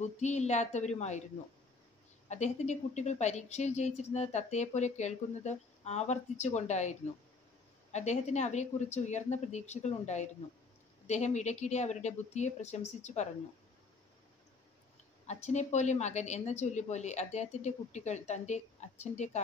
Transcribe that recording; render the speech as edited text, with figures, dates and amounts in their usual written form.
ബുദ്ധിയില്ലാത്തവരുമായിരുന്നു. അദ്ദേഹത്തിന്റെ കുട്ടികൾ പരീക്ഷയിൽ ജയിച്ചിരുന്നത് തത്തയെപ്പോലെ കേൾക്കുന്നത് ആവർത്തിച്ചുകൊണ്ടായിരുന്നു. അദ്ദേഹത്തിന് അവരെക്കുറിച്ച് ഉയർന്ന പ്രതീക്ഷകൾ ഉണ്ടായിരുന്നു. അദ്ദേഹം ഇടയ്ക്കിടെ അവരുടെ ബുദ്ധിയെ പ്രശംസിച്ചു പറഞ്ഞു. അച്ഛനെപ്പോലെ മകൻ എന്ന ചൊല്ലുപോലെ അദ്ദേഹത്തിന്റെ കുട്ടികൾ തന്റെ അച്ഛന്റെ.